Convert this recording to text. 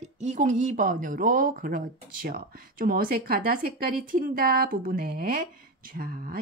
202번으로 그렇죠. 좀 어색하다, 색깔이 튄다 부분에 자,